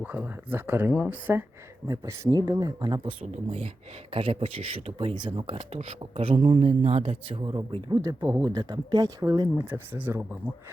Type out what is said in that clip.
Закрила все, ми поснідали, вона посуду миє. Каже, почищу ту порізану картошку. Кажу, ну не треба цього робити. Буде погода, там 5 хвилин ми це все зробимо.